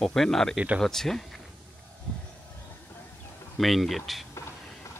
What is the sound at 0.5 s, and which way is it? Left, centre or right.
Speech, centre.